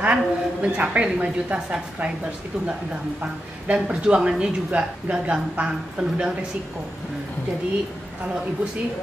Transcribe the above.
Mencapai 5 juta subscribers itu nggak gampang dan perjuangannya juga nggak gampang, penuh dengan resiko. Jadi kalau ibu sih.